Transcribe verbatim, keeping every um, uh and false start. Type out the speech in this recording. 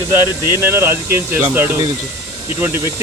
దారి దేన్నైనా రాజకీయం చేస్తాడు. ఇటువంటి వ్యక్తి.